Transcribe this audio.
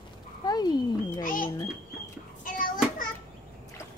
Ay, gallina.